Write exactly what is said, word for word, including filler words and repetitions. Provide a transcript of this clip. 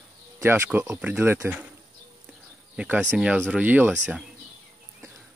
Тяжко оприділити, яка сім'я зроїлася.